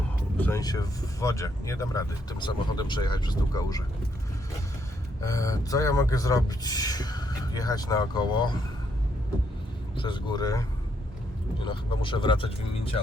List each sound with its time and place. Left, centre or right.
0.3 s speech: centre
5.2 s speech: centre
9.9 s speech: centre
11.6 s speech: centre